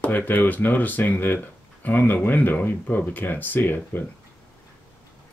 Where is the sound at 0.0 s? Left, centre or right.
Left.